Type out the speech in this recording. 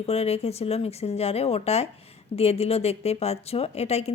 করে রেখেছিল মিক্সিং জারে, ওটাই দিয়ে দিল, দেখতেই পাচ্ছ। এটাই কিন্তু।